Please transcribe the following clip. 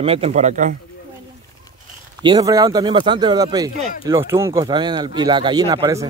Meten por acá. Y eso fregaron también bastante, ¿verdad, Pey? ¿Qué? Los tuncos también y la gallina parece.